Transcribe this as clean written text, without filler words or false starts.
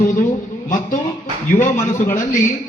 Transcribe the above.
ಮತ್ತು ಯುವ ಮನಸ್ಸುಗಳಲ್ಲಿ.